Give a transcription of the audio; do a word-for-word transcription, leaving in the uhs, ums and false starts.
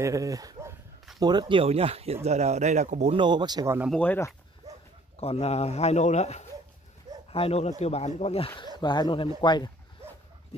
Mua rất nhiều nhá. Hiện giờ là ở đây là có bốn lô bác Sài Gòn là mua hết rồi. Còn uh, hai lô nữa. Hai lô là kêu bán các bác nhá. Và hai lô này mới quay rồi.